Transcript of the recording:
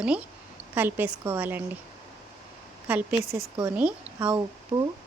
కలిపేసుకోవాలండి. కలిపేసేసుకొని ఆ ఉప్పు.